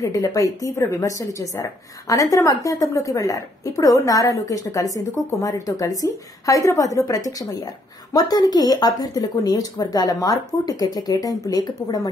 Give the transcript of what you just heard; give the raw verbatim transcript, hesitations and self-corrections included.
రెడ్డిలపై తీవ్ర విమర్శలు చేశారు. అనంతరం అజ్ఞాతంలోకి వెళ్లారు. ఇప్పుడు నారా లోకేష్ ను కలిసేందుకు కుమారుడితో కలిసి హైదరాబాద్లో ప్రత్యక్షమయ్యారు. మొత్తానికి అభ్యర్థులకు నియోజకవర్గాల మార్పు, టికెట్ల కేటాయింపు లేకపోవడం.